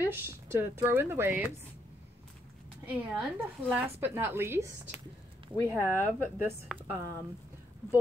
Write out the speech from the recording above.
Fish to throw in the waves. And last but not least, we have this.